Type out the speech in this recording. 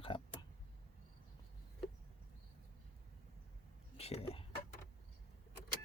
ครับ โอเค